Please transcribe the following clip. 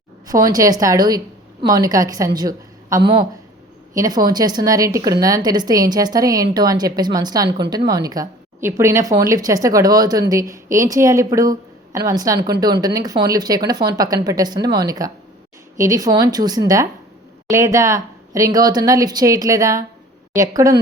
Phone చేస్తాడు మౌనికాకి సంజు. అమ్మో, ఈయన ఫోన్ చేస్తున్నారేంటి, ఇక్కడ ఉన్నానని తెలిస్తే ఏం చేస్తారో ఏంటో అని చెప్పేసి మనసులో అనుకుంటుంది మౌనిక. ఇప్పుడు ఈయన ఫోన్ లిఫ్ట్ చేస్తే గొడవ అవుతుంది, ఏం చేయాలి ఇప్పుడు అని మనసులో అనుకుంటూ ఉంటుంది. ఇంకా ఫోన్ లిఫ్ట్ చేయకుండా ఫోన్ పక్కన పెట్టేస్తుంది మౌనిక. ఇది ఫోన్ చూసిందా లేదా, రింగ్ అవుతుందా, లిఫ్ట్ చేయట్లేదా, ఎక్కడుంది?